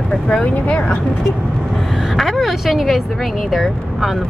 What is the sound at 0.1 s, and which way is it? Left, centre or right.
Speech, centre.